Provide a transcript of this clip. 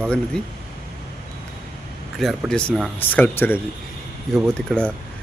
నది ఇక్కడ ఏర్పాటు చేసిన స్కల్ప్చర్ అది. ఇకపోతే ఇక్కడ.